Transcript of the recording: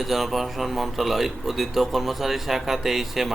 জনপ্রশাসন মন্ত্রণালয় অধীনত কর্মচারী শাখা 23শে।